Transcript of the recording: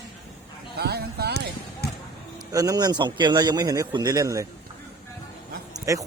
ซ้ายทางซ้าย เออน้ำเงินสองเกมแล้วยังไม่เห็นไอ้ขุนได้เล่นเลย ไอ้